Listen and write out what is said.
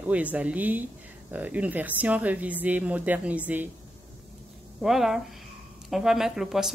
Oyo ezali une version révisée, modernisée. Voilà, on va mettre le poisson.